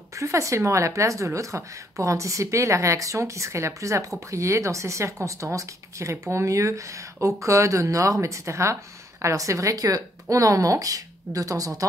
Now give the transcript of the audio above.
Plus facilement à la place de l'autre pour anticiper la réaction qui serait la plus appropriée dans ces circonstances, qui répond mieux aux codes, aux normes, etc. Alors c'est vrai qu'on en manque de temps en temps.